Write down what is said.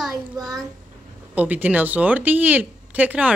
Hayvan. O bir dinozor değil. Tekrar.